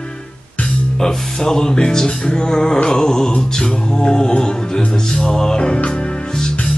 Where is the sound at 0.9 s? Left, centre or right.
Centre.